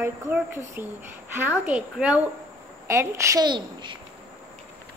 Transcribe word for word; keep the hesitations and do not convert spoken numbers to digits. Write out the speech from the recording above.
Cool to see how they grow and change.